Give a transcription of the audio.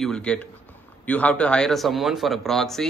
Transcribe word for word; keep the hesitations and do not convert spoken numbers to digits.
You will get. You have to hire someone for a proxy.